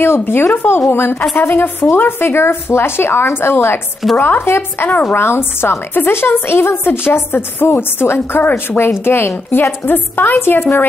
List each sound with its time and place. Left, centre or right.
0.0 s a woman's voice: left